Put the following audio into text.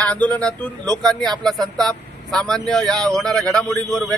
आंदोलनातून लोकांनी आपला संताप सामान्य या होणाऱ्या घडामोडींवर व्यक्त.